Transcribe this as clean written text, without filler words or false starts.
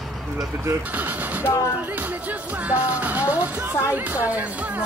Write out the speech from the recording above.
Is that the joke? The both sides are.